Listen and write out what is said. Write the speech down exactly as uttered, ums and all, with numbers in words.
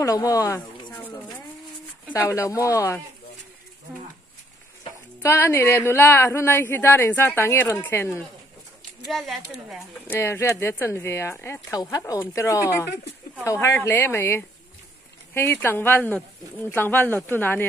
Lo mo chau lo mo chuan ani le nula arunai hi dar eng za ta nge ron thlen. Riat le chan ve. E riat le chan ve a e thau har om te ro thau har hle mai. Hei tlangwal not tlangwal not tu na ni.